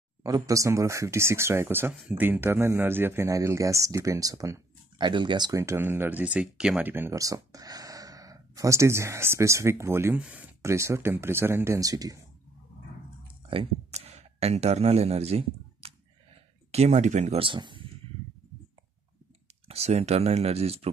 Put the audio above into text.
अरू प्रश्न नम्बर 56 रहेको छ, the internal energy of an ideal gas depends upon. Ideal ग्यासको इन्टरनल एनर्जी चाहिँ केमा डिपेन्ड गर्छ? First is specific volume, pressure, temperature and density है। इन्टरनल एनर्जी केमा डिपेन्ड गर्छ? So internal energy is